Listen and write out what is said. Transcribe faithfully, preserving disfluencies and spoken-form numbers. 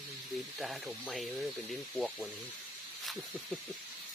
ดินตาถมใหม่มันเป็นดินปวกวันนี้